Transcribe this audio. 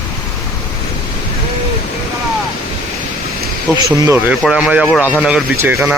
খুব সুন্দর। এরপরে আমরা যাবো রাধানগর বিচে। এখানে